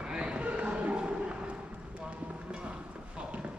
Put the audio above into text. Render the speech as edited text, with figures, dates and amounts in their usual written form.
One, 4.